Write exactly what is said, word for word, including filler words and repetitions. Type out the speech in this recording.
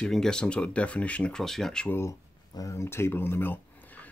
See if we can get some sort of definition across the actual um, table on the mill.